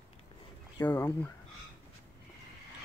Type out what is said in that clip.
Yo.